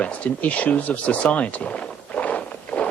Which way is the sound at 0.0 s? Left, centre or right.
Left.